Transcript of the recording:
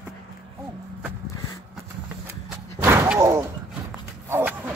Oh. Oh. Oh.